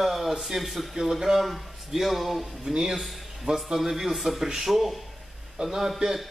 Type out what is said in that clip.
70 килограмм, сделал вниз, восстановился, пришел, она опять.